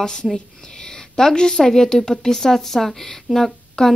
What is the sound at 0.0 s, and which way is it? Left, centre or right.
Speech, centre.